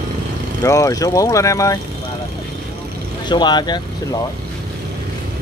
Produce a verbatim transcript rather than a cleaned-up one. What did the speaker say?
Rồi số bốn lên em ơi. Số ba chứ, xin lỗi.